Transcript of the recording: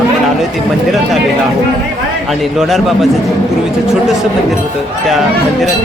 आपण आलो ते मंदिरात आलेलो आहोत आणि लोणार बाबाचं जे पूर्वीचं छोटंसं मंदिर होतं त्या मंदिरात.